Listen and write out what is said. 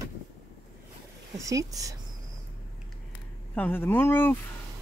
The seats. Comes with the moonroof.